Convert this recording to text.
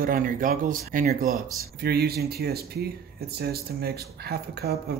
Put on your goggles and your gloves. If you're using TSP, it says to mix half a cup of